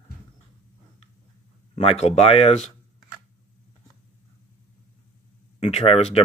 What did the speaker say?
Michael Baez, and Travis.